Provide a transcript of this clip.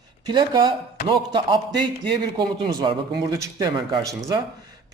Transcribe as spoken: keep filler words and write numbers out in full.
Plaka nokta update diye bir komutumuz var. Bakın, burada çıktı hemen karşımıza.